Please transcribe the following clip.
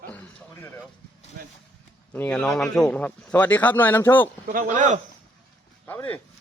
นี่ไงน้องน้ำโชคนะครับ สวัสดีครับหน่อยน้ำโชค ครับเร็ว ครับดิ